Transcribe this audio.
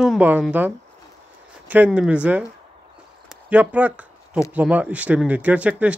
Bağından kendimize yaprak toplama işlemini gerçekleştirdik.